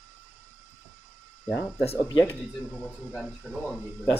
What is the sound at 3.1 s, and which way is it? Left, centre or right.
Speech, centre.